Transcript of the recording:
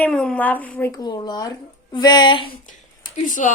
Premiumlar, regularlar ve Üst.